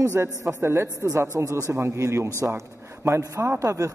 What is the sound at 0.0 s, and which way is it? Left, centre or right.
Speech, right.